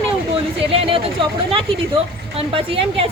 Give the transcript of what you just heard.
એવું બોલ્યું છે, એટલે એને તો ચોપડો નાખી દીધો અને પછી એમ કહે.